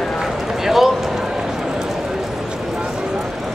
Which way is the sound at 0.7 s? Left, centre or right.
Centre.